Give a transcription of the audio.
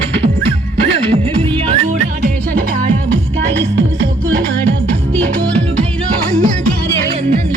Miryalaguda station కాడ ముస్కాయిస్తూ సోకులు మాడ బస్తీ పోరలు ఖైరో అన్న క్యారే అన్న.